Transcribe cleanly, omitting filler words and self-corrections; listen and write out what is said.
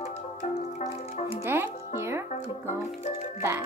And then here we go back.